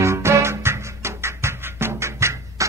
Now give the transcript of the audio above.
(no speech)